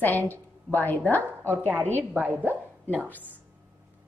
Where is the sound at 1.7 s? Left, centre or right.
Right.